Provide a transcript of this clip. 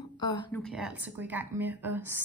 Og nu kan jeg altså gå i gang med at